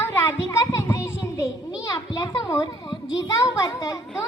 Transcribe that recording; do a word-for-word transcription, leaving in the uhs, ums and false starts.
राधिका संजय शिंदे. मी आपल्यासमोर जिजाऊबद्दल दोन.